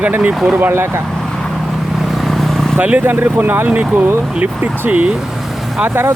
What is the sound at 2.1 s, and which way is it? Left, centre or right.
Vehicle, centre.